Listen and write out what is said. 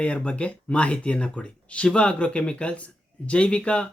ಬಗ್ಗೆ ಮಾಹಿತಿಯನ್ನು ಕೊಡಿ. ಶಿವ ಅಗ್ರೋಕೆಮಿಕಲ್ಸ್ ಜೈವಿಕ.